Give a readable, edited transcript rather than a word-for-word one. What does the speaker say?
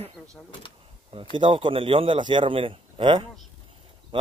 Aquí estamos con el león de la sierra, miren. ¿Eh?